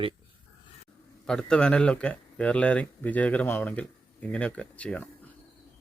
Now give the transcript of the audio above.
അടുത്ത വേനലിലൊക്കെ air layering വിജയകരമാവണമെങ്കിൽ ഇങ്ങനെയൊക്കെ ചെയ്യണം.